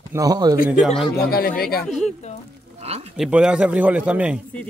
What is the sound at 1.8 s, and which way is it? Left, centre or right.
Speech, centre.